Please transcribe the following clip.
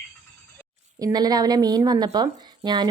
ഇന്നലെ രാവിലെ മീൻ വന്നപ്പം ഞാൻ.